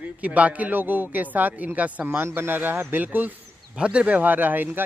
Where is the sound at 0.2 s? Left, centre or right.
Right.